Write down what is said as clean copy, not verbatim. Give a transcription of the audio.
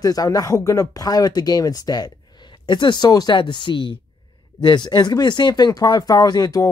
This, I'm now gonna pirate the game instead. It's just so sad to see this. And it's gonna be the same thing probably Thousand Door.